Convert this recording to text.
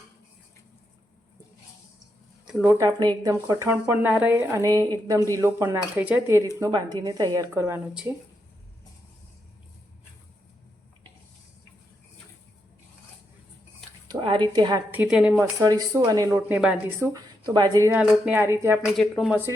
તો લોટ આપણે એકદમ કઠણ પણ ના રહે અને એકદમ ઢીલો પણ ના થઈ જાય તે રીતનો બાંધીને તૈયાર કરવાનો છે. તો આ રીતે હાથથી તેને મસળીશું અને લોટને બાંધીશું. તો બાજરીના લોટને આ રીતે આપણે જેટલો મસળી